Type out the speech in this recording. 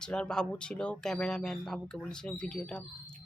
আর বাবু ছিল ক্যামেরাম্যান, বাবুকে বলেছিলাম ভিডিওটা।